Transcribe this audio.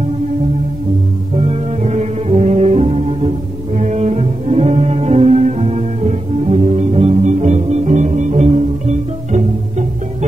(no speech)